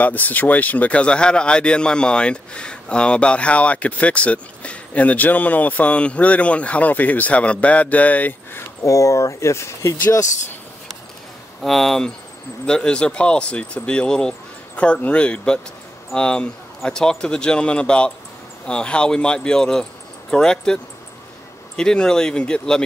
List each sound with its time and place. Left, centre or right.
0.0 s speech: left
8.8 s speech: left
11.6 s speech: centre